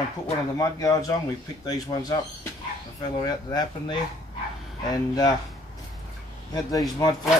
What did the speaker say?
Put one of the mud guards on. We picked these ones up. The fella out that happened there, and had these mud flaps.